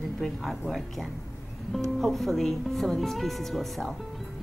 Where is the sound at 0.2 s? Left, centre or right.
Centre.